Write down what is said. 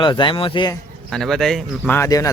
જામ્યો છે અને બધા મહાદેવના.